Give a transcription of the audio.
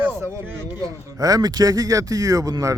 He mi kekik eti yiyor bunlar.